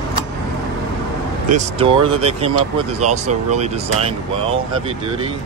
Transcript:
This door that they came up with is also really designed well, heavy duty.